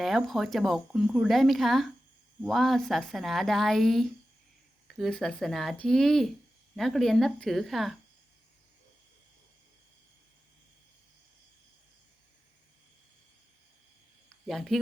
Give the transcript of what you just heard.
แล้วพอจะบอกคุณครูได้ไหมคะ ว่าศาสนาใด คือศาสนาที่นักเรียนนับถือค่ะ อย่างที่